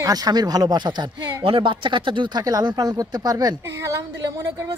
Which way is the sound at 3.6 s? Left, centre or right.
Right.